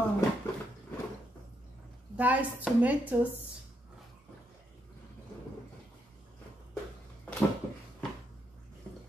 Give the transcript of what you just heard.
Diced tomatoes.